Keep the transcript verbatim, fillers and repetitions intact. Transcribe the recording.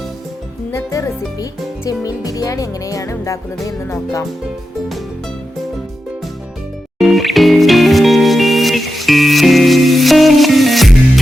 ഇന്നത്തെ റെസിപ്പി ചെമ്മീൻ ബിരിയാണി എങ്ങനെയാണ് ഉണ്ടാക്കുന്നത് എന്ന് നോക്കാം.